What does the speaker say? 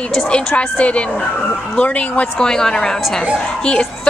Just interested in learning what's going on around him. He is